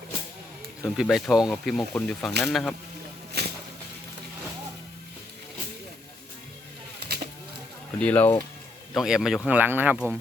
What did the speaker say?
ส่วนพี่ใบทองกับพี่มงคลอยู่ฝั่งนั้นนะครับ พอดีเราต้องแอบมาอยู่ข้างหลังนะครับผม